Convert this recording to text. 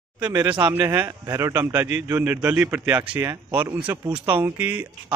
तो मेरे सामने है भैरव टम्टा जी, जो निर्दलीय प्रत्याशी हैं, और उनसे पूछता हूं कि